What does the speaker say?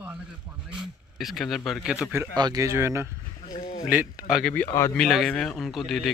इसके अंदर भर के तो फिर आगे जो है ना ले आगे भी आदमी लगे हुए हैं, उनको दे।